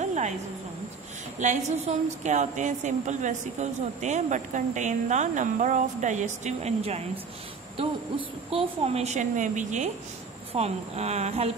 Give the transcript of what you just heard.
Lysosomes. Lysosomes क्या होते हैं? सिंपल वेसिकल्स होते हैं but contain the number of digestive enzymes. तो उसको फॉर्मेशन में भी ये फॉर्म हेल्प।